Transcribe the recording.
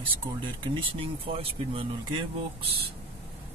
Ice cold air conditioning, 5-speed manual gearbox.